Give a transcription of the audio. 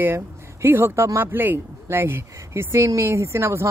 He hooked up my plate. Like, he seen me, he seen I was hungry.